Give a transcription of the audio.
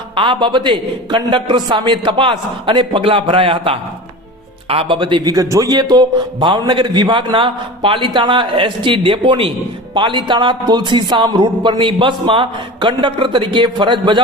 આ બાબતે કંડક્ટર સામે તપાસ અને પગલાં ભરાયા હતા. આ બાબતે વિગત જોઈએ તો ભાવનગર વિભાગના પાલીતાણા એસટી ડેપોની પાલીતાણા તુલસીશામ રૂટ પરની બસમાં કંડક્ટર તરીકે ફરજ બજાવતા.